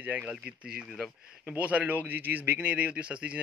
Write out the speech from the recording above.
जाएँ गलत की चीज़ की तरफ, क्योंकि बहुत सारे लोग जी चीज़ बिक नहीं रही होती, सस्ती चीज़ें।